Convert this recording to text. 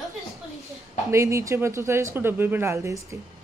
नहीं नीचे मत उतार, इसको डब्बे में डाल दे इसके।